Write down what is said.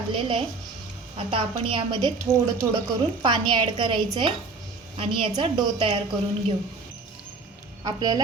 लागलेलं आहे. आता आपण यामध्ये थोडं थोडं करून पाणी ॲड करायचं आहे आणि याचा डो तयार करून घेऊ. आपल्याला.